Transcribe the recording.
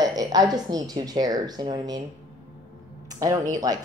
I just need 2 chairs, you know what I mean? I don't need like